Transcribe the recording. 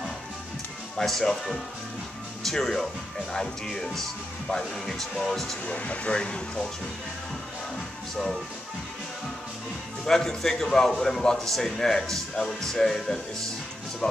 Myself with material and ideas by being exposed to a very new culture. So if I can think about what I'm about to say next, I would say that it's about